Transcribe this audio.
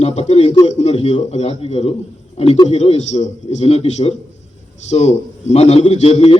నా పక్కన ఇంకో ఉన్నాడు హీరో, అది ఆర్పి గారు. అండ్ ఇంకో hero is Vennela Kishore. So మా నలుగురి జర్నీ.